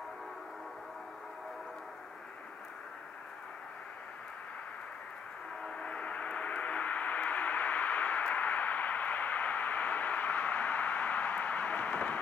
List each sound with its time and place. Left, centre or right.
5.6 s gong: centre